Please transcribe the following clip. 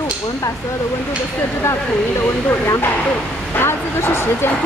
我们把所有的温度都设置到统一的温度200度，然后这个是时间。